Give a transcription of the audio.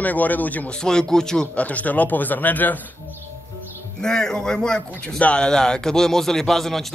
Gore da uđemo u svoju kuću, zato što je lopov, zar ne, Jeff? Ne, ovo je moja kuća. Da, kad budemo uzeli bazen, on će.